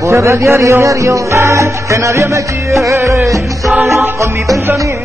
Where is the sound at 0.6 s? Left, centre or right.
Right.